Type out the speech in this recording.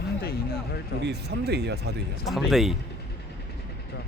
3대 2는 살짝. 우리 3대 2야, 4대 2야? 3대 2.